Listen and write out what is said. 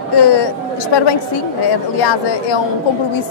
Espero bem que sim. Aliás, é um compromisso.